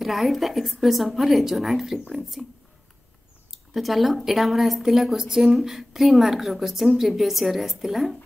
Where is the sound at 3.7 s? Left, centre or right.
Centre.